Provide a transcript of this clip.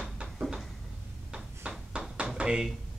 of A.